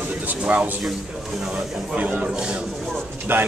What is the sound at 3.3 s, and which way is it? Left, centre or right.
Speech, right.